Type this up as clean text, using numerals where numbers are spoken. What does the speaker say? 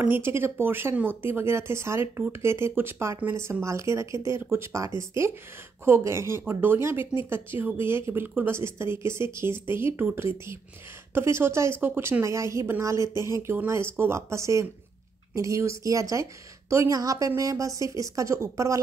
और नीचे के जो पोर्शन मोती वगैरह थे सारे टूट गए थे। कुछ पार्ट मैंने संभाल के रखे थे और कुछ पार्ट इसके खो गए हैं। और डोरियाँ भी इतनी कच्ची हो गई है कि बिल्कुल बस इस तरीके से खींचते ही टूट रही थी। तो फिर सोचा इसको कुछ नया ही बना लेते हैं, क्यों ना इसको वापस से रीयूज़ किया जाए। तो यहाँ पे मैं बस सिर्फ इसका जो ऊपर वाला